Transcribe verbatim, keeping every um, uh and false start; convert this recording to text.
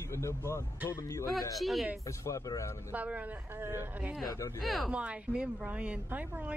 No bun. Pull the meat like What about that. cheese? Okay. Just flap it around and then. Flap it around. Uh, yeah. Okay. No, don't do that. Ew. Why? Me and Brian. Hi, Brian.